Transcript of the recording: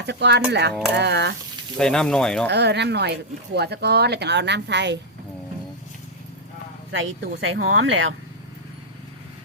สะก้อนแหละ อ๋อ เออ ใส่น้ำหน่อยเนาะ เออน้ำหน่อยขัวสะก้อนแล้วจังเอาน้ำใส่ อ๋อ ใส่ตู่ใส่หอมแล้ว